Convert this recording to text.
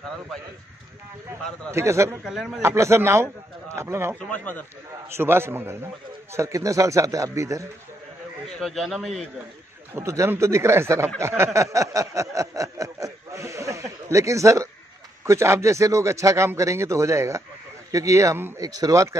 करायला पाहिजे, फार त्रास. ठीक है सर. आपलं सर नाव, आपलं नाव? सुभाष मदर. सुभाष मंगल ना. सर, कितने साल से आते हैं आप भी इधर? इसका जन्म ही इधर. वो तो जन्म तो दिख रहा है सर आपका, लेकिन सर, कुछ आप जैसे लोग अच्छा काम करेंगे तो हो जाएगा, क्योंकि ये हम एक शुरुआत कर.